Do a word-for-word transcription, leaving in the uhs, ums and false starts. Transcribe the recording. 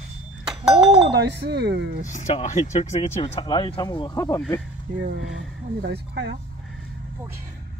오, nice. 진짜 아니 저렇게 세게 치면 자, 라인 참호가 하나도 안 돼. 이야, 언니 nice 파야? 보기.